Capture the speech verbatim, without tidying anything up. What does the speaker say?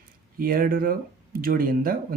ಈ ಎರಡರ ಜೋಡಿಯಿಂದ.